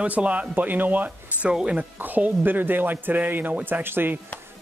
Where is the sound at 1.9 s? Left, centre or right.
Right.